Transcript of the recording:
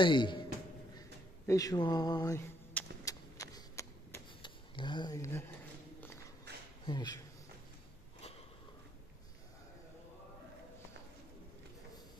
إيش هاي؟ لا اله، ايش؟